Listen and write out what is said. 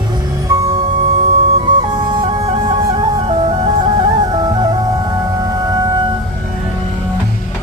(no speech)